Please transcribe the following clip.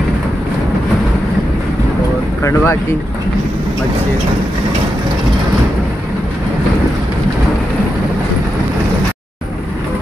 और खंडवा की मस्जिद।